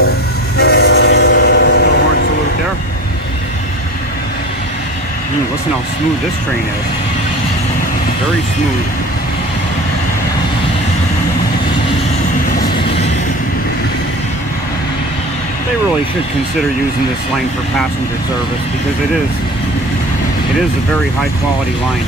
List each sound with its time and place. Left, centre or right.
0.6 s train: left